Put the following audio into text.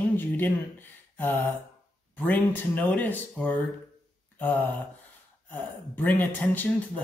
You didn't bring to notice or bring attention to the